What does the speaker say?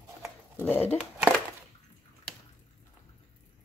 Lid.